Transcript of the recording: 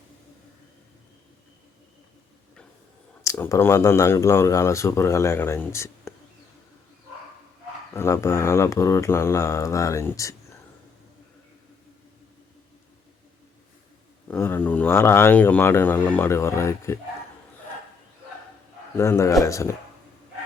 அப்புறமா தான் அந்த அங்கிட்டலாம் ஒரு காளை சூப்பர் காளையாக கிடந்துச்சு. நல்லா பருவத்தில் நல்லா இதாக இருந்துச்சு. 2-3 வாரம் ஆகுங்க மாடு நல்ல மாடு வர்றதுக்கு. இதான் இந்த காளையை சொன்னேன்.